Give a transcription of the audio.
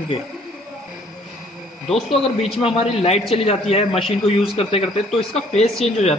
दोस्तों अगर बीच में हमारी लाइट चली जाती है मशीन को यूज़ करते करते तो इसका फेस चेंज हो जाता है।